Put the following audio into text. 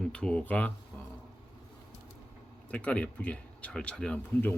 두호가 때깔이 예쁘게 잘 자리한 품종.